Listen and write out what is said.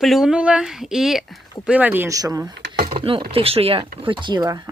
Плюнула і купила в іншому. Ну, тих, що я хотіла.